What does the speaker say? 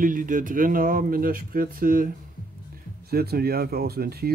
Milliliter drin haben in der Spritze, setzen wir die einfach aufs Ventil.